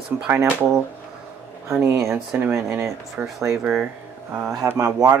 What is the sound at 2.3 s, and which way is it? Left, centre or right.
Speech, right.